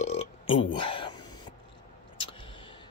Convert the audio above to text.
Ooh.